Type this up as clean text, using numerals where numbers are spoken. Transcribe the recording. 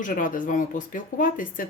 Дуже рада з вами поспілкуватись. Це